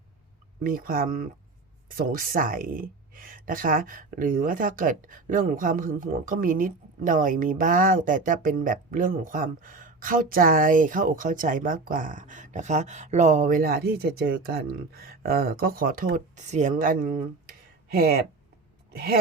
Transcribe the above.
มีความ สงสัย นะคะ หรือว่าถ้าเกิดเรื่องของความหึงหวงก็มีนิดหน่อยมีบ้าง แต่จะเป็นแบบเรื่องของความเข้าใจเข้าอกเข้าใจมากกว่านะคะ รอเวลาที่จะเจอกันก็ขอโทษเสียงอัน แหบ แห